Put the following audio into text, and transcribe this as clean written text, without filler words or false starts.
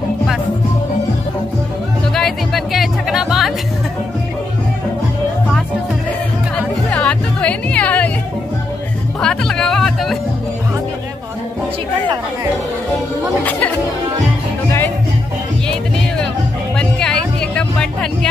बस। तो गाइस ये बन के छकना बांध। हाथ तो धोए नहीं यार, भात लगा हुआ हाथों में, चिकन लग रहा है। तो गाइस ये इतनी बन के आई थी एकदम बन ठन के।